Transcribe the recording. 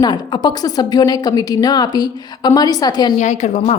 અપક્ષ સભ્યોને કમિટી ન આપી અમારી સાથે અન્યાય કરવામાં.